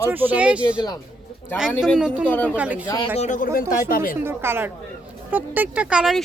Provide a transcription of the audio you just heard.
শেষ। দিয়ে দিলাম। যারা নেবেন একদম নতুন দ্রুত অর্ডার নতুন কালেকশন করবেন, যা অর্ডার করবেন তাই পাবেন। সুন্দর কালার, প্রত্যেকটা কালারই।